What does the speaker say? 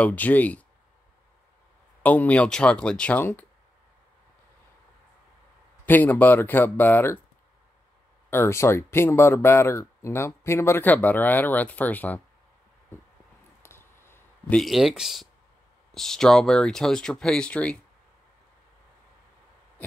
OG oatmeal chocolate chunk, peanut butter cup batter, or sorry, peanut butter batter, no, peanut butter cup batter, I had it right the first time. The Ix strawberry toaster pastry.